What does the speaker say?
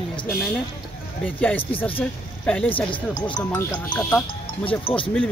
है। इसलिए मैंने बेतिया एसपी सर से पहले से एडिशनल फोर्स का मांग कर रखा था, मुझे फोर्स मिल भी।